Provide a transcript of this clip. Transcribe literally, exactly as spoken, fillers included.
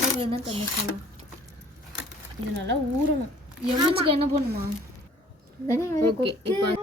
என்ன மசாலா. இது நல்லா ஊறணும். எவ்வளோச்சுக்கு என்ன பண்ணுமா? ஓகே, இப்போ.